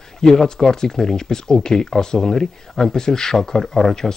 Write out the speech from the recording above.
Եղած կարծիքները ինչպես օքեյ ասողների, այնպես էլ շաքար առաջացնող։